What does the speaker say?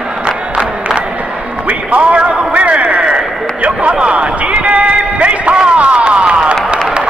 We are the winner, Yokohama DeNA BayStars!